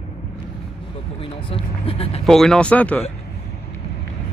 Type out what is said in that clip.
Pas pour une enceinte. Pour une enceinte, ouais.